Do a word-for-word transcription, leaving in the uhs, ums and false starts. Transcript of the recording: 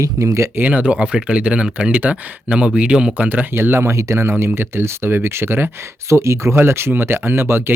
ನಿಮಗೆ ಏನಾದರೂ ಅಪ್ಡೇಟ್ಗಳಿದ್ದರೆ ನಾನು ಖಂಡಿತ ನಮ್ಮ ವಿಡಿಯೋ ಮುಖಾಂತರ ಎಲ್ಲ ಮಾಹಿತಿಯನ್ನು ನಾವು ನಿಮಗೆ ತಿಳಿಸ್ತೇವೆ ವೀಕ್ಷಕರೇ. ಸೊ ಈ ಗೃಹಲಕ್ಷ್ಮಿ ಮತ್ತು ಅನ್ನಭಾಗ್ಯ.